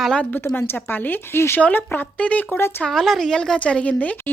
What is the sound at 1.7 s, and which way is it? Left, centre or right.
Speech, left.